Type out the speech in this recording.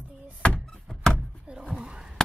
These little.